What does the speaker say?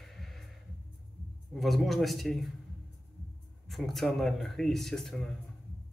возможностей функциональных и, естественно,